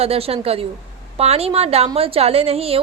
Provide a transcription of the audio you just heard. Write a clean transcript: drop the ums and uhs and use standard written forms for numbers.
પ્રદર્શન કર્યું. પાણીમાં ડામર ચાલે નહીં એવું.